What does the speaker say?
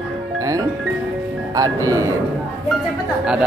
And Adit. Ada.